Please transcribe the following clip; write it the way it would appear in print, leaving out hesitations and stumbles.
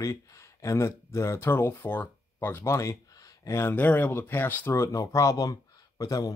And the turtle for Bugs Bunny, and they're able to pass through it no problem. But then when